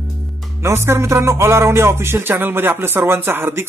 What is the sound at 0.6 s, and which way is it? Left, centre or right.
Speech, right.